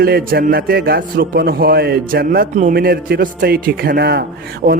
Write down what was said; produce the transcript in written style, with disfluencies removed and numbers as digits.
জান্নাতে গাছ রোপণ হয়। জান্নাত মুমিনের চিরস্থায়ী ঠিকানা।